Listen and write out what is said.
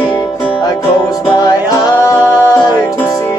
I close my eye to see.